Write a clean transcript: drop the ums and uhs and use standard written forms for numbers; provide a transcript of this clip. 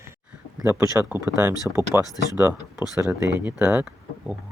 Для початку питаємося попасти сюди посередині, так. О.